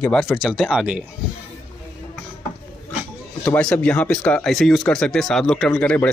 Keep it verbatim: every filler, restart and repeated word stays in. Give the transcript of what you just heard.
के बाद फिर चलते हैं आगे। तो भाई साहब यहाँ पे इसका ऐसे यूज़ कर सकते हैं, सात लोग ट्रैवल कर रहे हैं, बड़े।